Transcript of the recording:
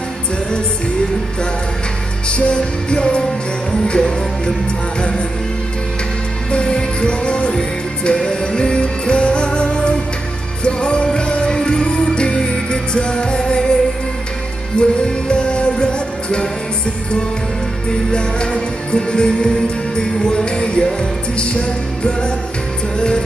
เธอเสียน้ำตาฉันยอมเหงายอมลำพัง ไม่ขอให้เธอลืมเขา เพราะเรารู้ดีแก่ใจ เวลารักใครสักคนไปแล้วคงลืมไม่ไหวอย่างที่ฉันรักเธอ